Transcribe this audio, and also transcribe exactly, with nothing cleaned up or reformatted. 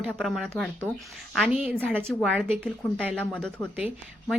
मोठ्या प्रमाणात वाढतो आणि झाडाची वाढ देखील खुंटायला मदत होते.